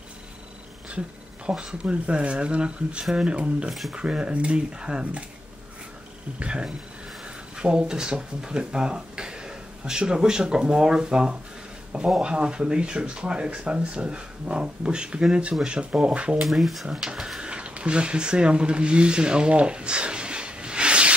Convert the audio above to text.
To possibly there, then I can turn it under to create a neat hem. Okay, fold this up and put it back. I wish I'd got more of that. I bought half a metre, it was quite expensive. I beginning to wish I'd bought a full metre, because I can see I'm going to be using it a lot.